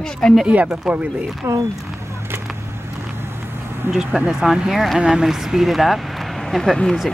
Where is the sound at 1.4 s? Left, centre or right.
Right.